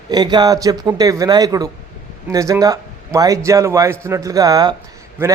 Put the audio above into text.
ఇంకా చెప్పుకుంటే వినాయకుడు నిజంగా వాయిద్యాలు వాయిస్తున్నట్లుగా.